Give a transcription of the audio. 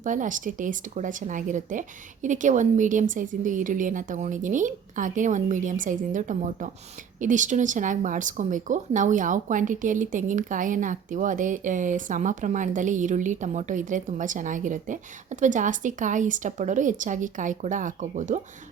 ಅಷ್ಟೇ ಟೇಸ್ಟ್ ಕೂಡ ಚೆನ್ನಾಗಿರುತ್ತೆ. ಇದಕ್ಕೆ ಒಂದು ಮೀಡಿಯಮ್ ಸೈಜಿಂದು ಈರುಳ್ಳಿಯನ್ನು ತೊಗೊಂಡಿದ್ದೀನಿ, ಹಾಗೆಯೇ ಒಂದು ಮೀಡಿಯಮ್ ಸೈಜಿಂದು ಟೊಮೊಟೊ. ಇದಿಷ್ಟನ್ನು ಚೆನ್ನಾಗಿ ಬಾಡಿಸ್ಕೊಬೇಕು. ನಾವು ಯಾವ ಕ್ವಾಂಟಿಟಿಯಲ್ಲಿ ತೆಂಗಿನಕಾಯನ್ನು ಹಾಕ್ತೀವೋ ಅದೇ ಸಮ ಪ್ರಮಾಣದಲ್ಲಿ ಈರುಳ್ಳಿ, ಟೊಮೊಟೊ ಇದ್ದರೆ ತುಂಬ ಚೆನ್ನಾಗಿರುತ್ತೆ. ಅಥವಾ ಜಾಸ್ತಿ ಕಾಯಿ ಇಷ್ಟಪಡೋರು ಹೆಚ್ಚಾಗಿ ಕಾಯಿ ಕೂಡ ಹಾಕ್ಕೋಬೋದು.